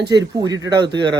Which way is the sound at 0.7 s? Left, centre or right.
Centre.